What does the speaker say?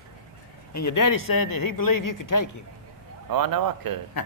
And your daddy said that he believed you could take him. Oh, I know I could.